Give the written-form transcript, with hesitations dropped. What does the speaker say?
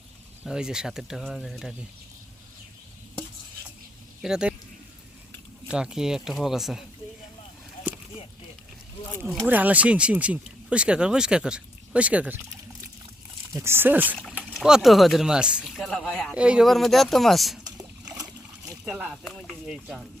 ওই যে সাতেরটা হয়ে গেছে টাকি। এটাতে টাকি একটা পাওয়া গেছে। ওরে আল্লাহ, শিং শিং শিং, পরিষ্কার কর, পরিষ্কার কর, পরিষ্কার কর। দেখছিস কত হদের মাছ এই রোবার মধ্যে, এত মাছ। হাতের মধ্যে।